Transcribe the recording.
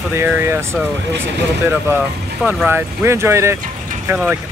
For the area, so it was a little bit of a fun ride. We enjoyed it, kind of like